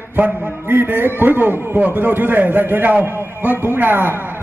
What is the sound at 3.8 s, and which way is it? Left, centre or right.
Speech, right.